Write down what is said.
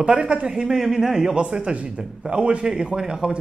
وطريقة الحماية منها هي بسيطة جدا. فأول شيء إخواني أخواتي.